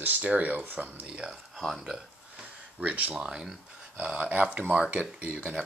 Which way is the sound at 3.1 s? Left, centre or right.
Centre.